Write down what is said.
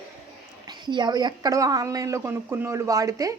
ఎక్కడో ఆన్లైన్లో కొనుక్కున్న వాళ్ళు వాడితే.